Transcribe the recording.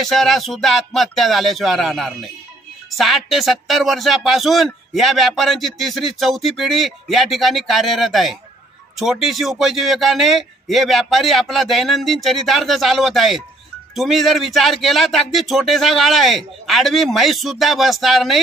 शहरात सुद्धा आत्महत्या झाल्याशिवाय राहणार नाही. 60 ते 70 वर्षापासून या व्यापाऱ्यांची तिसरी चौथी पिढी या ठिकाणी कार्यरत आहे. छोटीशी उपजीविकाने हे व्यापारी आपला दैनंदिन चरितार्थ चालवत आहेत. तुम्ही जर विचार केला तर अगदी छोटेसा गाळा आहे, आडवी म्हैस सुद्धा बसणार नाही.